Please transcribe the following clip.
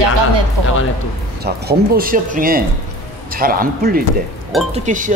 야간에 또. 야간에 또. 자, 검도 시합 중에 잘 안 풀릴 때 어떻게 시합?